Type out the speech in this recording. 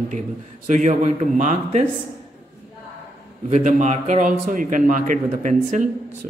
Table. So you are going to mark this with the marker also. You can mark it with a pencil. So